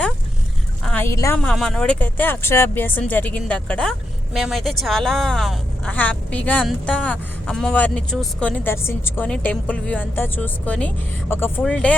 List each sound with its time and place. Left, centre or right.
0.9 s speech: centre